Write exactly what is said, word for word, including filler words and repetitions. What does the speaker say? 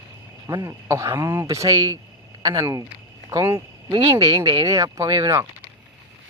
มันเอาหำไปใส่อันนั้นของยิ่งเด็กยิ่งเด็กนี่ครับพ่อแม่พี่น้อง